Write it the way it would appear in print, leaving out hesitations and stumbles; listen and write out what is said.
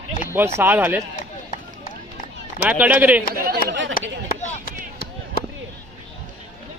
एक बॉल 6 झालेत. माझ्या कडक रे.